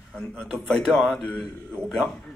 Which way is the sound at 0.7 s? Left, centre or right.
Centre.